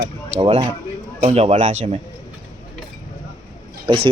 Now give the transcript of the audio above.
เยาวราช ต้องเยาวราชใช่ไหม ไปซื้อ